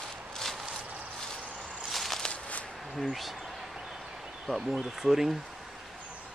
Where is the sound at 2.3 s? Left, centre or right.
Left.